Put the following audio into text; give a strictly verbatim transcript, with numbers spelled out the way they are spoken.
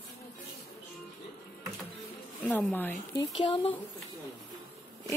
На маятнике оно.